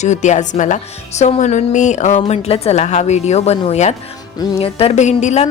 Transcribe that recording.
होती आज मला. सो म्हणून मी म्हटलं चला हा व्हिडिओ बनवूयात. तर भेंडीला.